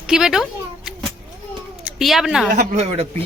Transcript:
কি বেটু, পিয়াব না?